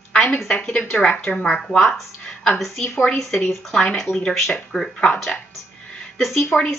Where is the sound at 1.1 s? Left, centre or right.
Left.